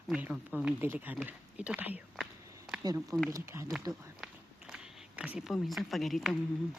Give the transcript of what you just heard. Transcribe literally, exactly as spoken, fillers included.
Meron pong delikado. Dito tayo. Meron pong delikado doon. Kasi po minsan pag ganitong